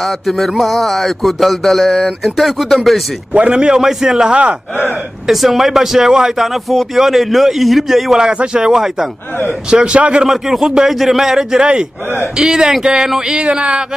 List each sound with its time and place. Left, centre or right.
0.0 s speech: centre
3.5 s a man's voice: centre
5.2 s speech: centre
8.2 s a man's voice: centre
8.7 s a man's voice: centre
9.7 s a sound: centre
10.2 s a man's voice: centre
11.6 s a man's voice: centre
13.1 s a sound: centre